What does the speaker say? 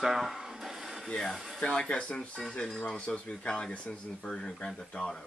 Style. Yeah, kind of like how Simpsons Hit and Run was supposed to be kind of like a Simpsons version of Grand Theft Auto.